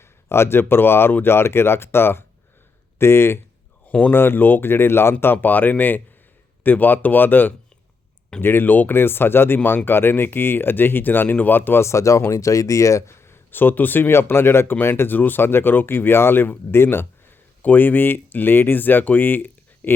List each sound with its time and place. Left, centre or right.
0.3 s speech: left
3.8 s speech: left
4.1 s speech: left
11.3 s speech: left
11.5 s speech: left
11.9 s speech: left